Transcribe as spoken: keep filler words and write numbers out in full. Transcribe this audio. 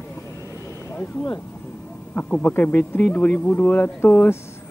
Aku pakai bateri dua ribu dua ratus.